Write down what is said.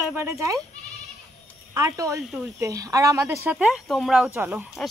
এবারে যাই আটল তুলতে, আর আমাদের সাথে তোমরাও চলো।